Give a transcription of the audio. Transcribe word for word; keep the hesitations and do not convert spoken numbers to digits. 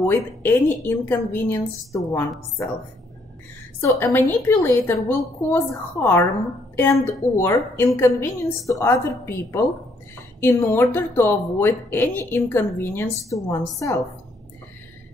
Any inconvenience to oneself. So a manipulator will cause harm and or inconvenience to other people in order to avoid any inconvenience to oneself.